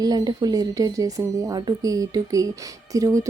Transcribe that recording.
అంటే full irritate చేసింది. అటుకి ఇటుకి తిరుగుతూ.